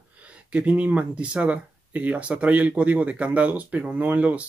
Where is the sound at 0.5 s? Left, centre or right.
Centre.